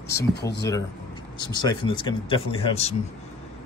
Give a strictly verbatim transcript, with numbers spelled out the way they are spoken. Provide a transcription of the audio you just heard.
Some pulls that are, some siphon that's gonna definitely have some